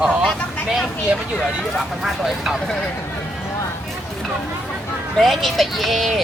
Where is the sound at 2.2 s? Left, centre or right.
Centre.